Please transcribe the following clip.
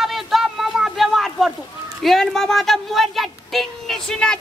तब मामा बीमार पड़तो। एहन मामा तऽ मर जाय टिंग सिना।